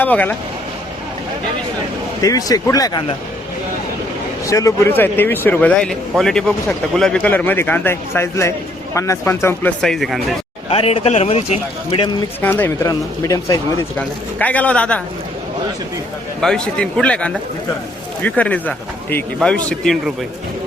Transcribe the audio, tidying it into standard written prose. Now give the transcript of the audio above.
बघायला 2300. कुठला आहे कांदा? शेलूपुरीचा आहे. 2300 रुपये जायले. क्वालिटी बघू शकता, गुलाबी कलर मध्ये कांदा आहे. साईजला आहे, 50-55 प्लस साईज आहे कांद्याची. हा रेड कलर मध्येच आहे, मिडियम मिक्स कांदा आहे मित्रांनो, मिडियम साईज मध्येच कांदा. काय गेला हो दादा? 2203. कुठला आहे कांदा? विखरणीचा. ठीक आहे, 2203 रुपये.